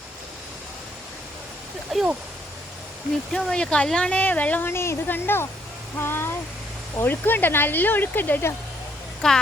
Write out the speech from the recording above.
അയ്യോ, നിൽക്കാൻ വയ്യ. കല്ലാണേ വെള്ളമാണേ. ഇത് കണ്ടോ? ആ ഒഴുക്കുണ്ട്, നല്ല ഒഴുക്കുണ്ട് കേട്ടോ.